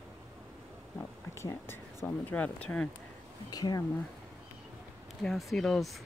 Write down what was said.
No, I can't. So I'm gonna try to turn the camera. Y'all see those?